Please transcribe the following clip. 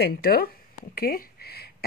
Center, okay.